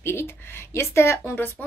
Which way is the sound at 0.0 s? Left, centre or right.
Left.